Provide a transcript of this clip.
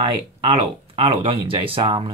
R，R 當然就係3啦。